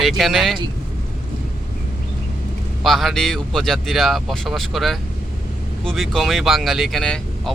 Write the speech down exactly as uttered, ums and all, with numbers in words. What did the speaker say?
এখানে পাহাড়ি উপজাতিরা বসবাস করে, খুবই কমই বাঙালি এখানে।